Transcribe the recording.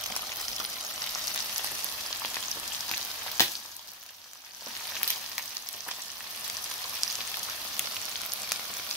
(no speech)